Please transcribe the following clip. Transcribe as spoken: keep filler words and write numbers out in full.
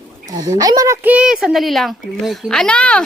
Ay, maraki! Sandali lang. Ano?